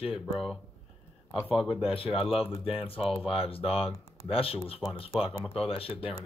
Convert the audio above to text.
Shit, bro. I fuck with that shit. I love the dance hall vibes, dog. That shit was fun as fuck. I'm gonna throw that shit there in.